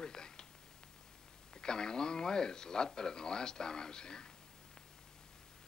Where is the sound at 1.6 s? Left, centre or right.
Centre.